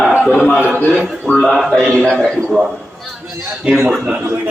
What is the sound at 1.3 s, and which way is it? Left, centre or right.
Speech, centre.